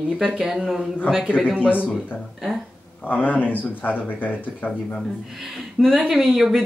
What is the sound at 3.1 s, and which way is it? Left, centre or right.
Speech, left.